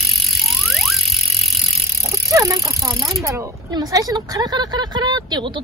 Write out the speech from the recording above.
こっちはなんかさ、なんだろう。でも最初のカラカラカラカラっていう音。